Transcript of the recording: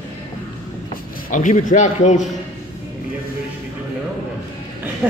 I'm keeping track, coach. Maybe everybody should be doing their own then.